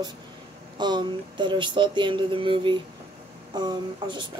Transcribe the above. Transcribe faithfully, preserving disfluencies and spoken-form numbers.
Um, that are still at the end of the movie. Um, I was just